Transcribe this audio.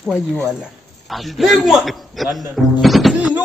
Wayo Allah. Big one. Wannan. See, no.